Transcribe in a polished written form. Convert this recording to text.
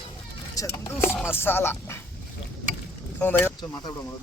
Chandu's masala. So ಒಂದು 5 ಮಾತಾಡ್ಬಿಡೋ.